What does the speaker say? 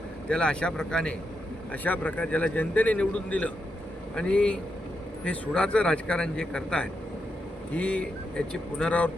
त्याला अशा प्रकारे ज्याला जनतेने निवडून दिलं आणि हे सुडाचं राजकारण जे करतायत, ही याची पुनरावृत्ती.